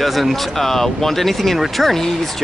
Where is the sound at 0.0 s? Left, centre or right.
Centre.